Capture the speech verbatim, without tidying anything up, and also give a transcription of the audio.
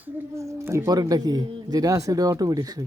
তাহলে পরেরটা কি? যেটা আছে ওটা অটোমেটিক।